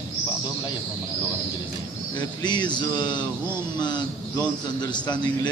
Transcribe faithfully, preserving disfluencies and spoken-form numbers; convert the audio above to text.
بعضهم لا يفهم اللغة الإنجليزية. Uh, please, uh, whom uh, don't understand English.